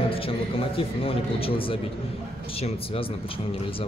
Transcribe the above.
Чем «Локомотив», но не получилось забить. С чем это связано, почему не реализовали?